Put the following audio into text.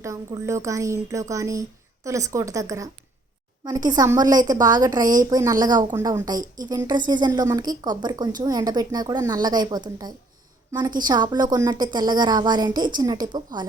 గుళ్ళో కానీ ఇంట్లో కానీ తులసి కోట దగ్గర. మనకి సమ్మర్లో అయితే బాగా డ్రై అయిపోయి నల్లగా అవ్వకుండా ఉంటాయి. ఈ వింటర్ సీజన్లో మనకి కొబ్బరి కొంచెం ఎండబెట్టినా కూడా నల్లగా అయిపోతుంటాయి. మనకి షాపులో కొన్నట్టే తెల్లగా రావాలి అంటే చిన్న టిప్పు ఫాలో.